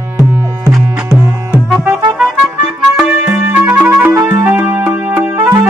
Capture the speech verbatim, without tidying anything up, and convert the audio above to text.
(no speech)